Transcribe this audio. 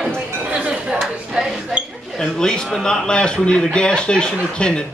And least but not last, we need a gas station attendant.